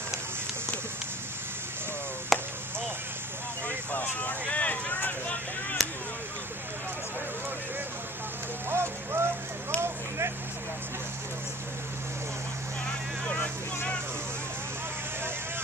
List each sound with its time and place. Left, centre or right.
2.3 s chop: centre
3.6 s vehicle: left
8.6 s a sound: right